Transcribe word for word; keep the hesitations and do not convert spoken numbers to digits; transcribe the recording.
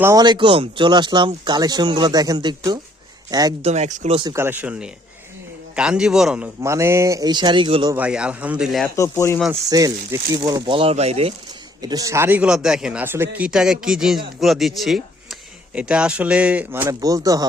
আসসালামু আলাইকুম, চলে আসলাম। কালেকশনগুলো দেখেন তো একটু, একদম এক্সক্লুসিভ কালেকশন নিয়ে। কাঞ্জিভরম মানে এই শাড়িগুলো ভাই আলহামদুলিল্লাহ এত পরিমাণ সেল যে কি বলবো বলার বাইরে। একটু শাড়িগুলো দেখেন, আসলে কি টাকা কি জিনিসগুলো দিচ্ছি, এটা আসলে মানে বলতে হবে।